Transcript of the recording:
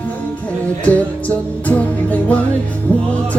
แค่เจ็บจนทนไม่ไหวหัวใจ